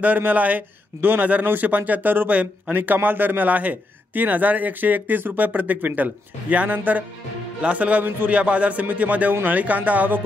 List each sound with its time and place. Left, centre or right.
0.0 s speech: right